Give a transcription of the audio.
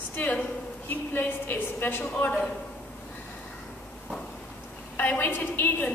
Still, he placed a special order. I waited eagerly.